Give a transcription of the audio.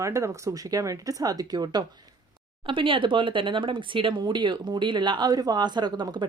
നമുക്ക് സൂക്ഷിക്കാൻ വേണ്ടിയിട്ട് സാധിക്കും കേട്ടോ. അപ്പം ഇനി അതുപോലെ തന്നെ നമ്മുടെ മിക്സിയുടെ മൂടിയിലുള്ള ആ ഒരു വാസറൊക്കെ നമുക്ക്